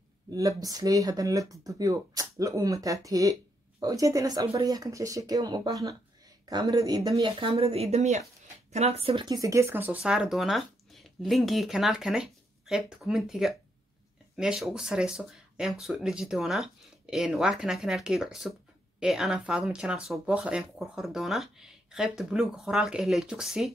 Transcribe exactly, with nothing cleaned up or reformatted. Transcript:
La bisleeyey, haddana la dudubiyo, la uumataateeye. Waa ujeeda inaas albaryaa kan sheesheekeeyo ma u baahna. Kaamirada iyo damiya, kaamirada iyo damiya. Kanaalka sawirkiisa geeskan soo saari doonaa. Linkiga kanaalkane qaybta commentiga meesha ugu sareyso ayaan kusoo dheji doonaa. Waa kanaa kanaalkeyga cusub ee Anaa Faaduma Channel, soo booqda ayaan ku korqori doonaa. Qaybta buluugga qoraalka ah lee jugsi.